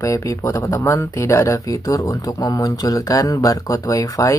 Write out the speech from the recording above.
Vivo teman-teman tidak ada fitur untuk memunculkan barcode WiFi.